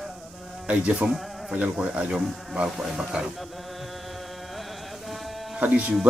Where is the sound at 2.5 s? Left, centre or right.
Centre.